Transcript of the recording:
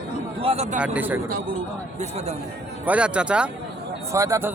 2000 দাম। আট ডিসা গরু। তাও গরু বেশ দাও। কয় দাঁত চাচা? 6 দাঁত।